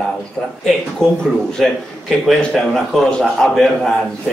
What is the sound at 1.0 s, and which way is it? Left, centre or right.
Speech, centre.